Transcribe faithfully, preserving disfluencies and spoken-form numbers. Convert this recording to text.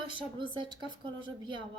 Nasza bluzeczka w kolorze biała.